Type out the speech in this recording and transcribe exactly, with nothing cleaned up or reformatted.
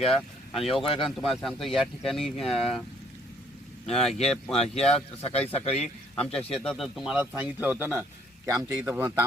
घ्या. आणि योगायोगानं तुम्हाला सांगतो, या ठिकाणी अं, अं, हे ह्या सकाळी सकाळी आमच्या शेतात तुम्हाला सांगितलं होतं ना की आमच्या इथं.